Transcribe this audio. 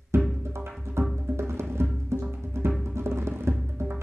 (no speech)